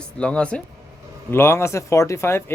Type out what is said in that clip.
Long আছে 45।